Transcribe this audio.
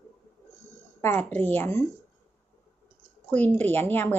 8เหรียญ ควีนเหรียญเนี่ยเหมือน